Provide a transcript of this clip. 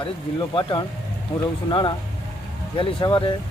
જિલ્લો પાટણ, હું રહું છું નાણા. વહેલી સવારે.